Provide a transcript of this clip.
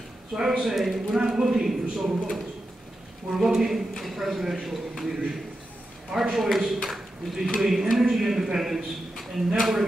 So I would say we're not looking for silver bullets. We're looking for presidential leadership. Our choice is between energy independence and never